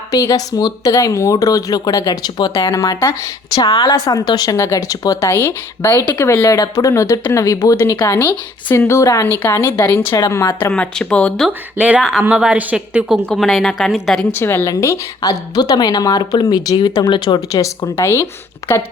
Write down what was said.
హ్యాపీగా స్మూత్గా ఈ 3 రోజులు కూడా గడిచిపోతాయి అన్నమాట. చాలా సంతోషంగా గడిచిపోతాయి. బయటికి వెళ్ళేటప్పుడు నుదుటిన విభూతిని కానీ సింధూరాన్ని కానీ ధరించడం మాత్రం మర్చిపోవద్దు. లేదా అమ్మవారి శక్తి కుంకుమనైనా కానీ ధరించి వెళ్ళండి. అద్భుతమైన మార్పులు మీ జీవితంలో చోటు చేసుకుంటాయి.